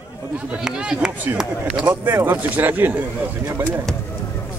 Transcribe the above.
Πάντως το παιχνίδι στην κόψη είναι. Ροντέο. Κόψη ξερακή είναι. Σε μια μπαλιά.